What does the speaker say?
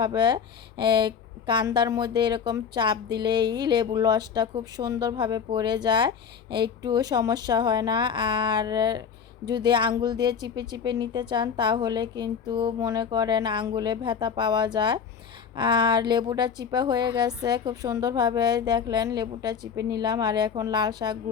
কান্দার মধ্যে এরকম চাপ দিলেই লেবুর রসটা খুব সুন্দরভাবে পড়ে যায়, একটু সমস্যা হয় না। আর যদি আঙ্গুল দিয়ে চিপে চিপে নিতে চান তাহলে কিন্তু মনে করেন আঙ্গুলে ব্যথা পাওয়া যায়। আর লেবুটা চিপা হয়ে গেছে খুব সুন্দরভাবে, দেখলেন লেবুটা চিপে নিলাম। আর এখন লাল শাক।